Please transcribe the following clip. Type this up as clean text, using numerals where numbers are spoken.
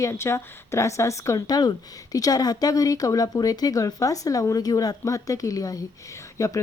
यांच्या त्रासास कंटाळून तिच्या राहत्या घरी कवलापूर येथे गळफास लावून घेऊन आत्महत्या केली आहे. या.